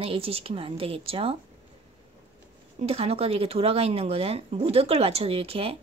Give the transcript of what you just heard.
일치시키면 안 되겠죠. 근데 간혹가다 이렇게 돌아가 있는 거는 모든 걸 맞춰도 이렇게.